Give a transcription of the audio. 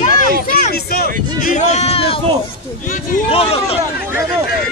Idi sam! Idi! Povratak!